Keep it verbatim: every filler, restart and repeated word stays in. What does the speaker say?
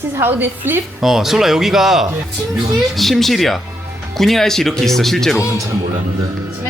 This is how they sleep. 어, 솔라, 여기가 침실이야. 군인 아저씨 이렇게 있어, 실제로. 잘 몰랐는데.